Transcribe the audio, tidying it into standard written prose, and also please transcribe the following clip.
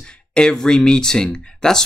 Every meeting. That's